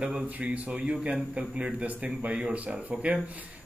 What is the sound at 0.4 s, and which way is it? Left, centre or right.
Speech, right.